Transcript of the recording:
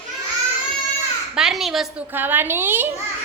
બહારની વસ્તુ ખાવાની.